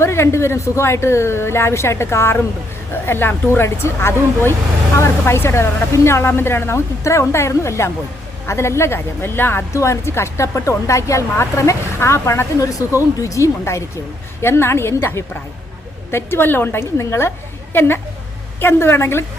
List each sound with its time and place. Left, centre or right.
0.0 s speech: left
9.7 s speech: left
13.2 s speech: left
14.4 s speech: left
16.8 s speech: left
17.7 s speech: left